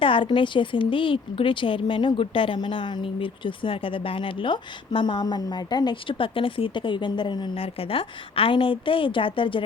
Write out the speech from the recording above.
Organise చేసింది గుడి chairman గుట్ట రమణ అని మీరు చూస్తున్నారు కదా బ్యానర్లో, మా మామ అనమాట. నెక్స్ట్ పక్కన సీతక్క యుగంధర్ అని ఉన్నారు కదా, ఆయన అయితే జాతర.